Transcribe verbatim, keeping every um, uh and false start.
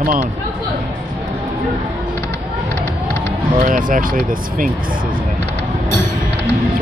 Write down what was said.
Come on. Or that's actually the Sphinx, isn't it?